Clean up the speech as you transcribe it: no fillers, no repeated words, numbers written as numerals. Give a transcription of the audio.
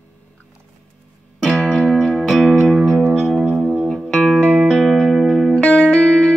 (no speech)